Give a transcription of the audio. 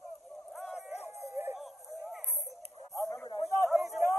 We're not these guys.